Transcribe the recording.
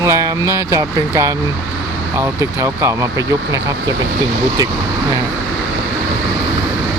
แรมน่าจะเป็นการ เอาตึกแถวเก่ามาประยุกต์นะครับ จะเป็นกึ่งบูติกนะฮะ